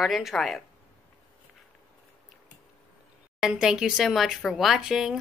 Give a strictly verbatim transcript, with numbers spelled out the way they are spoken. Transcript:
And try it. And thank you so much for watching.